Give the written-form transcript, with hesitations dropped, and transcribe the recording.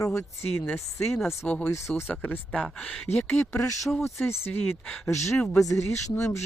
Дорогоцінне Сина свого Ісуса Христа, який прийшов у цей світ, жив безгрішним.